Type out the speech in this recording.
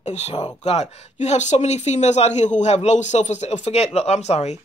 Oh, God. You have so many females out here who have low self-esteem. Forget, I'm sorry.